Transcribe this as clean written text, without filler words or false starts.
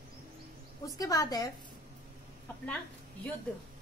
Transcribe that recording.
उसके बाद है अपना युद्ध।